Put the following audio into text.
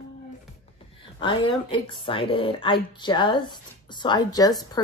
I am excited. I just